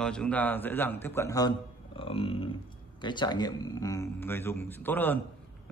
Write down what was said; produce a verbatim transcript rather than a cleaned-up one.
Chúng ta dễ dàng tiếp cận hơn, cái trải nghiệm người dùng sẽ tốt hơn.